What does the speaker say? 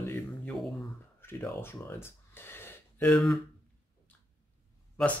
Eben hier oben steht da auch schon eins. Was